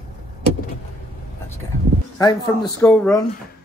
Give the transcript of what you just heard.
Let's go. Home from the school run.